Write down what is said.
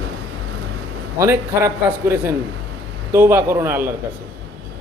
অনেক খারাপ কাজ করেছেন, তওবা করুন আল্লাহর কাছে।